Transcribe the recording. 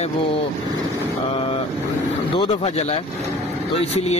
वो दो दफ़ा जला है, तो इसीलिए।